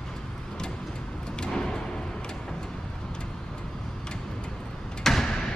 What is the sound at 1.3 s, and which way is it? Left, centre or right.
Vehicle, centre.